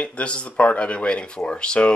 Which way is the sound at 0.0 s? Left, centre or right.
Left.